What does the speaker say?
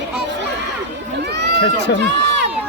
개천.